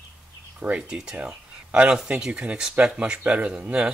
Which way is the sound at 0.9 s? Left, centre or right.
Centre.